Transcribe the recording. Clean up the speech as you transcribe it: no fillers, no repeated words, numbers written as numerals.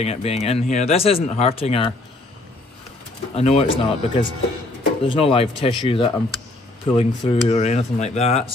It being in here. This isn't hurting her. I know it's not, because there's no live tissue that I'm pulling through or anything like that.